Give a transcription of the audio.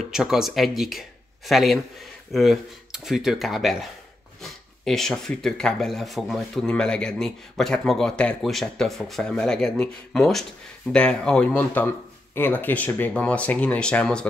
Csak az egyik felén fűtőkábel. És a fűtőkábellel fog majd tudni melegedni, vagy hát maga a terkó is ettől fog felmelegedni most, de ahogy mondtam, én a későbbiekben valószínűleg innen is elmozgatom.